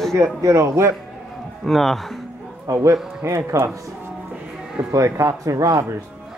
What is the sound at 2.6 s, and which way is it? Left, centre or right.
Speech, right.